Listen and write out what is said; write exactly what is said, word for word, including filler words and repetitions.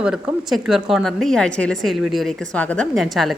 എല്ലാവർക്കും check your കോർണറിന്റെ ഈ ആഴ്ചയിലെ സെയിൽ വീഡിയോയിലേക്ക് സ്വാഗതം. ഞാൻ ചാല.